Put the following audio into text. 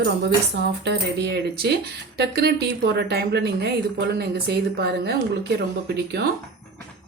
ரொம்பவே சாஃப்டாக ரெடி ஆகிடுச்சு. டக்குன்னு டீ போடுற டைமில் நீங்கள் இது போல் நீங்கள் செய்து பாருங்கள், உங்களுக்கே ரொம்ப பிடிக்கும்.